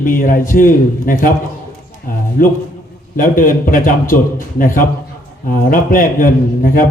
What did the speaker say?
มีรายชื่อนะครับ ลุกแล้วเดินประจำจุดนะครับ รับแลกเงินนะครับ